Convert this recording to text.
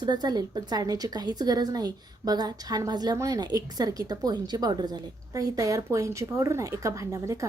सुद्धा चालेल, पण चाळण्याची काहीच गरज नाही. बघा, छान भाजल्यामुळे ना एकसारखी तर पोह्यांची पावडर झाली. आता ही तयार पोह्यांची पावडर ना एका भांड्यामध्ये.